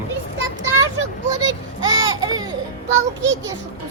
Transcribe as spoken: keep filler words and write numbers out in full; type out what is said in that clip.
Після пташок будуть е, е, пауки ті, що.